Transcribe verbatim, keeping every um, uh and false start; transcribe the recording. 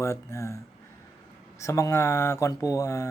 At uh, sa mga kon po uh,